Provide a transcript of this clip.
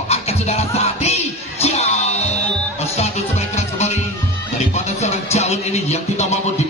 Angkat saudara Sadi. Jauh. Satu sebaik keras kembali daripada seorang calon ini yang tidak mampu di.